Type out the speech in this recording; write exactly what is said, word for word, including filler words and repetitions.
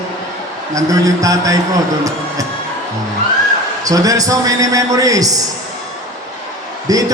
Nandun yung tatay ko. Doon. So there's so many memories. Dito.